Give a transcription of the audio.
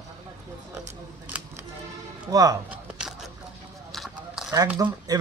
Wow, একদম।